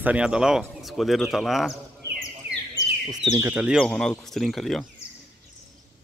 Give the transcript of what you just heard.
Passarinhada lá, ó. Os coleiros tá lá. Os trinca tá ali, ó. O Ronaldo com os trinca ali, ó.